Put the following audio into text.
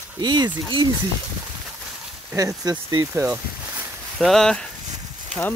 Easy, easy. It's a steep hill. I'm